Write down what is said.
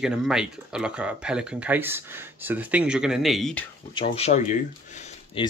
You're going to make like a Pelican case. So the things you're going to need, which I'll show you, is